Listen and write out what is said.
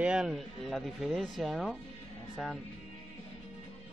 Vean la diferencia, ¿no? O sea,